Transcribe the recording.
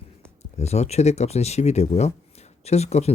그래서 최대값은 10이 되고요. 최소값은